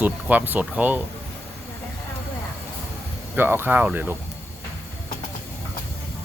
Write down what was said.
สุดความสดเขา อยากได้ข้าวด้วยอ่ะ ก็เอาข้าวเลยลูก